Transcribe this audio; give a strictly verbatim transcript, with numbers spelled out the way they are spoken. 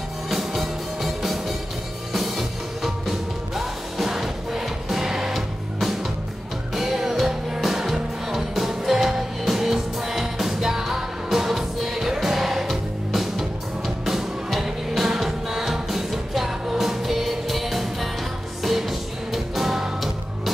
Hanging out his mouth, he's a cowboy kid, yeah, found a six shooter gun.